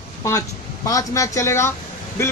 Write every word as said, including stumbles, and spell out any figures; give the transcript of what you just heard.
पाँच। पाँच मैक चलेगा।